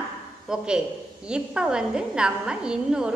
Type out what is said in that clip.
okay, இப்போ வந்து நம்ம இன்னொரு